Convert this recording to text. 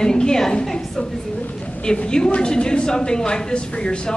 And again, I'm so busy looking at it. If you were to do something like this for yourself,